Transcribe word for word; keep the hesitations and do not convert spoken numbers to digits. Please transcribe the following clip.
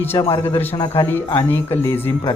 हिच्या मार्गदर्शनाखाली अनेक लेझिम.